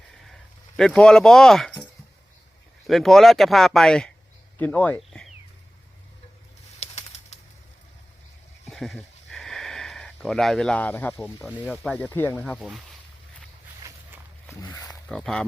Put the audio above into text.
เล่นพอแล้วบอ เล่นพอแล้วจะพาไป กินอ้อย ก็ได้เวลานะครับผมตอนนี้ก็ใกล้จะเที่ยงนะครับผม ก็พา